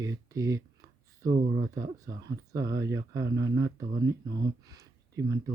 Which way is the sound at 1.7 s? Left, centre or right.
Centre.